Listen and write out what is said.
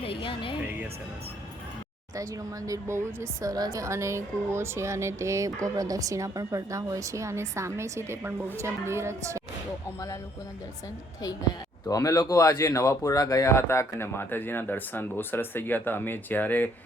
થઈ ગયા ને? થઈ ગયા, સરસ. માતાજીનું મંદિર બહુ જ સરસ અને કૂવો છે અને તે લોકો પ્રદક્ષિણા પણ ફરતા હોય છે અને સામે છે તે પણ બહુ જ મંદિર જ છે. તો અમારા લોકોના દર્શન થઈ ગયા. તો અમે લોકો આજે નવાપુરા ગયા હતા અને માતાજીના દર્શન બહુ સરસ થઈ ગયા હતા. અમે જ્યારે